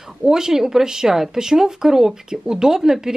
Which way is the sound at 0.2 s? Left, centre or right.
Right.